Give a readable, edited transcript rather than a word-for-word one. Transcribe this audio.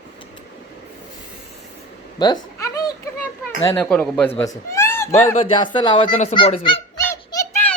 बस. नाही, नको नको, बस बस बस बस. जास्त लावायचं नसतं बॉडी स्प्रे.